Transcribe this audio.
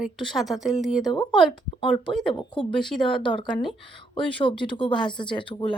একটু সাদা তেল দিয়ে দেবো, অল্প অল্পই দেবো, খুব বেশি দেওয়ার দরকার নেই, ওই সবজিটুকু ভাজতে যেটুকু।